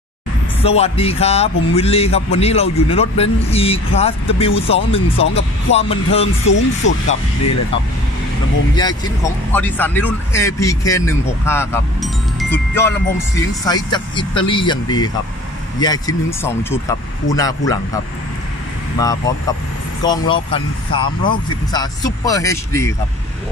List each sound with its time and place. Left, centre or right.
0.6 s speech: centre
6.4 s speech: left
9.5 s speech: centre
18.9 s speech: centre